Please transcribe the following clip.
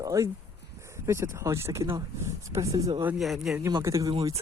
Oj, wiecie, o co chodzi, takie no, spersonalizowane, nie, nie, nie mogę tego wymówić.